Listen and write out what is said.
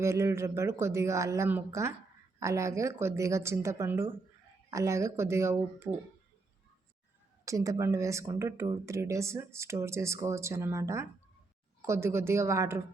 వెల్లుల్లి రెబ్బలు, కొద్దిగా అల్లం ముక్క, అలాగే కొద్దిగా చింతపండు, అలాగే కొద్దిగా ఉప్పు. చింతపండు వేసుకుంటే 2-3 డేస్ స్టోర్ చేసుకోవచ్చు అన్నమాట. కొద్ది కొద్దిగా వాటర్.